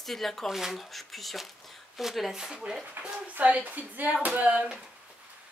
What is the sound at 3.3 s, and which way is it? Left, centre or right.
Speech, right.